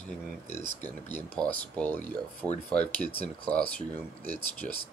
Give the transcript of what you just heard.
Is going to be impossible. You have 45 kids in a classroom. It's just